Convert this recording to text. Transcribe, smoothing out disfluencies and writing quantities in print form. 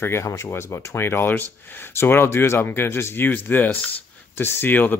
Forget how much it was, about $20. So what I'll do is I'm going to just use this to seal the